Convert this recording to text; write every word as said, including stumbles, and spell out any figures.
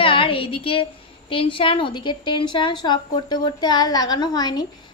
আর এইদিকে টেনশান, ওদিকে টেনশান, সব করতে করতে আর লাগানো হয়নি।